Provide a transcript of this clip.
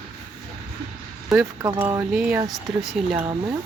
Оливкова олія з трюфелями.